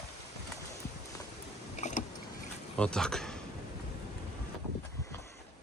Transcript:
Отак.